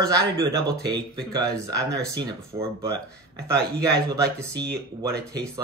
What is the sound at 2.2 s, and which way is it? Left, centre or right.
Speech, centre.